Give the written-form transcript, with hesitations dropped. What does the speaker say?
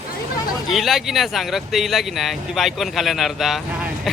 इला की नाही सांग, रक्त इला की नाही की बायकोन खाल्या अर्धा?